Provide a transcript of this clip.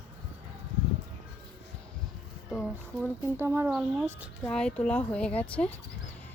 তো ফুল কিন্তু আমার অলমোস্ট প্রায় তোলা হয়ে গেছে।